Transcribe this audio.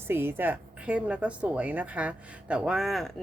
สีจะเข้มแล้วก็สวยนะคะ แต่ว่า